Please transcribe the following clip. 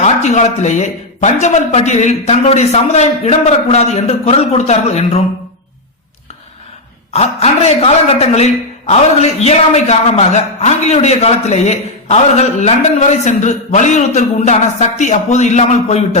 ஆட்சி காலத்திலேயே பஞ்சமர் பட்டியலில் தங்களுடைய சமுதாயம் இடம்பெறக்கூடாது என்று குரல் கொடுத்தார்கள் என்றும், அன்றைய காலகட்டங்களில் அவர்களின் இயலாமை காரணமாக ஆங்கிலேயுடைய காலத்திலேயே அவர்கள் லண்டன் வரை சென்று வலியுறுத்தலுக்கு உண்டான சக்தி அப்போது இல்லாமல் போய்விட்டது.